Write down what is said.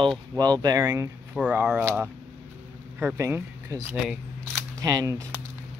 Well bearing for our herping, because they tend